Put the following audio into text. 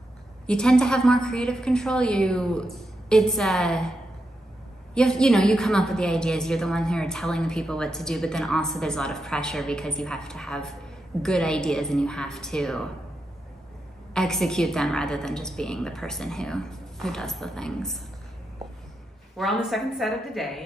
You tend to have more creative control. You come up with the ideas, you're the one who are telling the people what to do, but then also there's a lot of pressure because you have to have good ideas and you have to execute them rather than just being the person who does the things. We're on the second set of the day.